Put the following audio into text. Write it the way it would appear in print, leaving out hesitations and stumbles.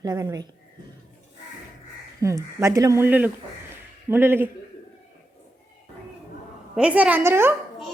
11 వేయి. మధ్యలో ముళ్ళులకి వేశారా అందరూ?